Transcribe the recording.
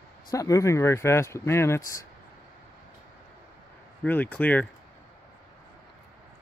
It's not moving very fast, but man, it's really clear.